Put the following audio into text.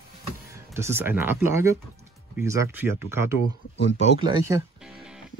Das ist eine Ablage. Wie gesagt, Fiat Ducato und Baugleiche.